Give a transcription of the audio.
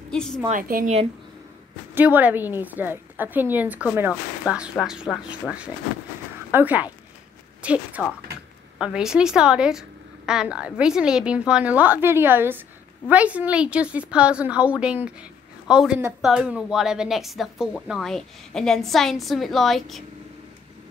This is my opinion. Do whatever you need to do. Opinions coming up. Flash, flash, flash, flashing. Okay, TikTok. I recently started, and I recently have been finding a lot of videos. Recently, just this person holding the phone or whatever next to the Fortnite, and then saying something like,